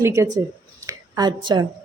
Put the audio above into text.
লিখেছে। আচ্ছা।